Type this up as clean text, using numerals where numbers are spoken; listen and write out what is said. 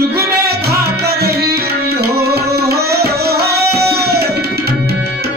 युग में था रही हो।